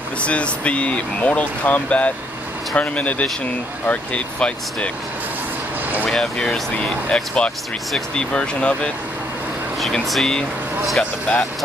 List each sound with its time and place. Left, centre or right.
0.2 s speech: centre
6.0 s speech: centre
9.8 s speech: centre